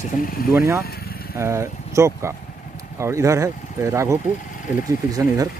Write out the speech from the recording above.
Station दुवनिया चौक का, और इधर है राघोपुर इलेक्ट्रिफिकेशन इधर।